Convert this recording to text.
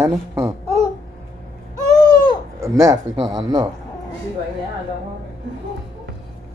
Huh? Nasty, huh? I know. She's like, yeah, I don't want it.